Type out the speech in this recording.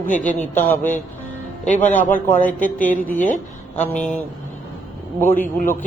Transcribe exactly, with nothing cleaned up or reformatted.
ভেজে নিতে হবে। এবারে আবার কড়াইতে তেল দিয়ে আমি বড়িগুলোকে।